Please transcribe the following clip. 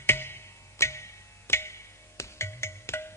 (no speech)